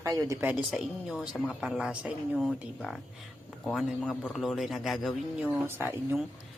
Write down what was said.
Kayo, depende sa inyo, sa mga panlasa inyo, di ba? Kung ano yung mga burloloy na gagawin nyo sa inyong